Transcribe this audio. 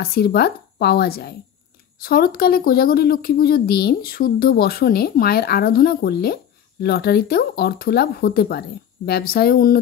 আশীর্বাদ পাওয়া যায়। শরৎকালে কোজাগরী লক্ষ্মী পুজোর দিন শুদ্ধ বসনে মায়ের আরাধনা করলে লটারিতেও অর্থলাভ হতে পারে, ব্যবসায়ও উন্নতি।